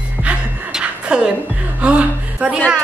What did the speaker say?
เขิน สวัสดีค่ะ